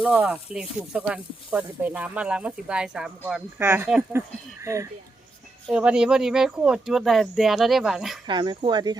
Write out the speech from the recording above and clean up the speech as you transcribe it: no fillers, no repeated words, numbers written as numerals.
รอเลขธูปซะก่อน ก่อนสิไปน้ำมาล้างมาสิบ่าย 3 ก่อน ค่ะ เออ วันนี้พอดีแม่ครูจุดได้แดดแล้วได้บัด ค่ะ แม่ครูอธิษ